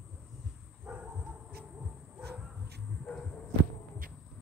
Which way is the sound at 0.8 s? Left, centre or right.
Right.